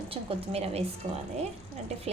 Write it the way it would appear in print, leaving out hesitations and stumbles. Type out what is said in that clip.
కొంచెం కొత్తిమీర వేసుకోవాలి. అంటే.